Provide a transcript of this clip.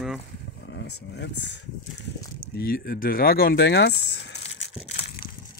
Also jetzt die Dragon Bangers.